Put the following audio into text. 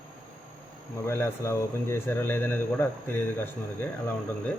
Mobile అసలు open చేశారో లేదనేది కూడా తెలియదు కస్టమర్కి, అలా ఉంటుంది.